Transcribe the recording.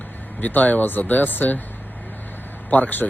Вітаю вас з Одеси. Парк.